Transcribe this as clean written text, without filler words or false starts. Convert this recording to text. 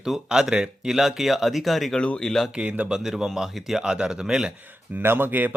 ಆದರೆ ಇಲಾಖೆಯ ಅಧಿಕಾರಿಗಳು ಇಲಾಖೆಯಿಂದ ಬಂದಿರುವ ಮಾಹಿತಿಯ ಆಧಾರದ ಮೇಲೆ ನಮಗೆ.